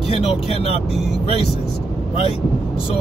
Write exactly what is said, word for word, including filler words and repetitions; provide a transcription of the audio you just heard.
Can or cannot be racist, right? So.